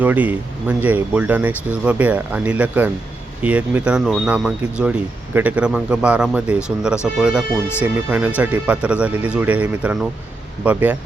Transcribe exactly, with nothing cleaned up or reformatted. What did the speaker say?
जोडी म्हणजे बुलढाणा एक्सप्रेस बब्या आणि लखन ही एक मित्रांनो नामांकित जोडी गट क्रमांक बारामध्ये सुंदर असा पळ दाखवून सेमीफायनलसाठी पात्र झालेली जोडी आहे मित्रांनो बब्या.